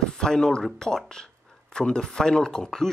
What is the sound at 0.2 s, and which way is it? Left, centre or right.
Speech, centre.